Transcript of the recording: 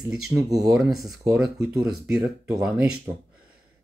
Лично говорене с хора, които разбират това нещо.